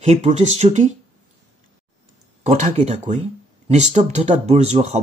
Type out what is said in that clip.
সেই প্ৰতিশ্ৰুতি? কথাকেইটা কৈ নিস্তব্ধতাত বুৰ যোৱা।